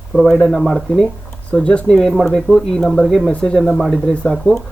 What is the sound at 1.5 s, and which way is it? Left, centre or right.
Speech, centre.